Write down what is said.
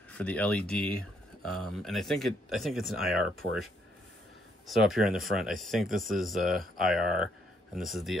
for the LED, and I think it's an IR port. So up here in the front, I think this is IR, and this is the